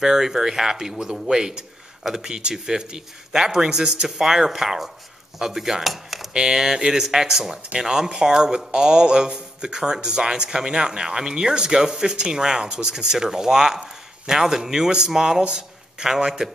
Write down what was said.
Very, very happy with the weight of the P250. That brings us to firepower of the gun. And it is excellent and on par with all of the current designs coming out now. I mean, years ago, 15 rounds was considered a lot. Now the newest models, kind of like the